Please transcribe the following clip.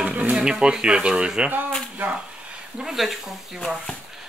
Неплохие дрожжи. Да, грудочку взяла.